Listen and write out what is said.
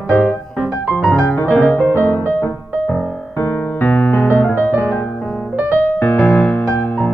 (no speech)